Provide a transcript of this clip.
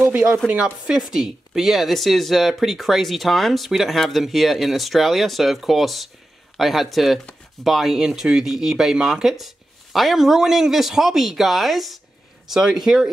We'll be opening up 50. But yeah, this is pretty crazy times. We don't have them here in Australia, so of course I had to buy into the eBay market. I am ruining this hobby, guys! So here